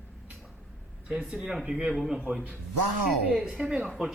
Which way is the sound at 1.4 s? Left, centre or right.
Centre.